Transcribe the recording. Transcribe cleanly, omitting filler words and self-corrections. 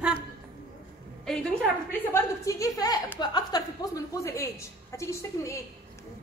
ها، ال endometrial hyperplasia برضو بتيجي في أكتر في ال postmenopausal age. هتيجي تشتكي من إيه؟